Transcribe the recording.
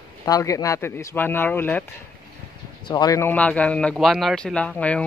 Target natin is 1 hour ulit. So kaninang umaga nag 1 hour sila. Ngayong